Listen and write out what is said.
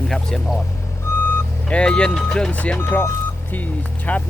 ครับเสียงออด แอร์เย็นเครื่องเสียงเพราะที่ชาร์จ